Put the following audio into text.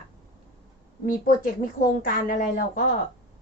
มีโปรเจกต์มีโครงการอะไรเราก็